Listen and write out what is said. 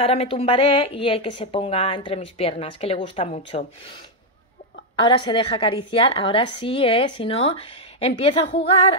Ahora me tumbaré y él que se ponga entre mis piernas, que le gusta mucho. Ahora se deja acariciar, ahora sí, ¿eh? Si no, empieza a jugar.